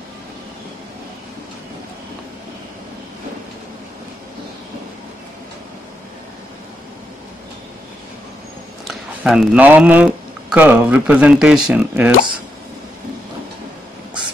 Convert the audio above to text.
And normal curve representation is